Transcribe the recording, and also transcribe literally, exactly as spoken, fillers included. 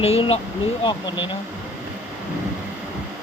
รื้อรื้อออกหมดเลยเนาะ